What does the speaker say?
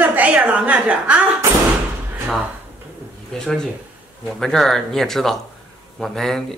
这白眼狼啊这啊！妈，你别生气，我们这儿你也知道，我们。